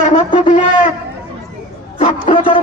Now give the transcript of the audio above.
মধ্য দিয়ে ছাত্র।